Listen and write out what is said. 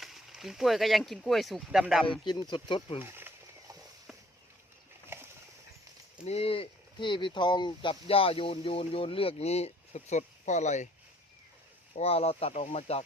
กินกล้วยก็ยังกินกล้วยสุกดำ กินสดๆพุ่น อันนี้ที่พี่ทองจับหญ้าโยนโยนโยนเลือกอย่างนี้สดๆเพราะอะไร เพราะว่าเราตัดออกมาจาก